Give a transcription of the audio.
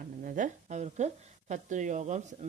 കാണുന്നത്. അവർക്ക് ഭർതൃയോഗം.